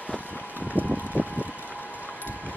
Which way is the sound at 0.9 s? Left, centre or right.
Left.